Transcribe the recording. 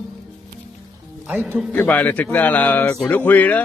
Cái bài này thực ra là của Đức Huy đó.